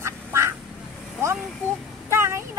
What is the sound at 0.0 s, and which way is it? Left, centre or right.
Quack, right.